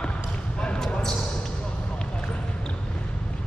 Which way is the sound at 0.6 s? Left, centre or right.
Centre.